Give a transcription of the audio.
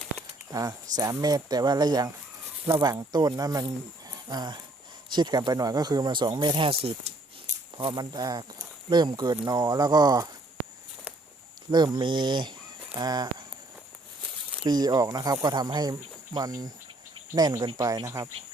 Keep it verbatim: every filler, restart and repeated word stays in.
อ่าสามเมตร แต่ว่าระยะ ระหว่างต้นนะมันอ่า ชิดกันไปหน่อยก็คือมันสองเมตรห้าสิบ พอมันอ่าเริ่มเกิดหนอแล้วก็ เริ่มมีอ่า ปีออกนะครับ ก็ทำให้มัน แน่นเกินไปนะครับ